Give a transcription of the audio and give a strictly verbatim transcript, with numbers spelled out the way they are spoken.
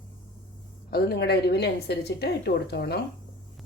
അത് നിങ്ങളുടെ എരിവിനനുസരിച്ചിട്ട് ഇട്ട് കൊടുത്തോണം.